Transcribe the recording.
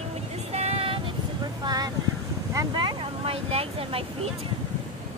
With the sand, it's super fun. I'm burning on my legs and my feet.